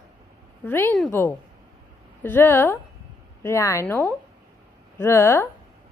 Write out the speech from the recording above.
Rainbow. R. Rhino. R.